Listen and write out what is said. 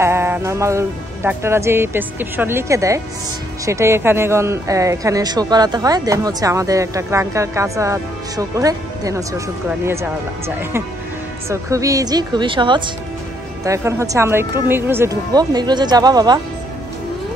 Normal ডাক্তাররা যে prescription লিখে দেয় সেটাই এখানে শো করাতে হয়। দেন হচ্ছে আমাদের একটা ক্রাঙ্কার কাঁচা শো করে দেন হচ্ছে ওষুধগুলো নিয়ে যাওয়া যায়। সো খুবই ইজি, খুবই সহজ। তো এখন হচ্ছে আমরা একটু মিগ্রোজে ঢুকবো। মিগ্রোজে যাবা বাবা?